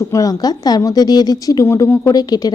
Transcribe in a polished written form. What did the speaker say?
শুকনো লঙ্কা। তার মধ্যে দিয়ে দিচ্ছি ডুমো ডুমো করে কেটে।